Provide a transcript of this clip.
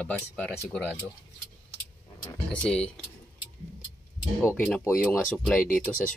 Labas para sigurado. Kasi okay na po yung supply dito sa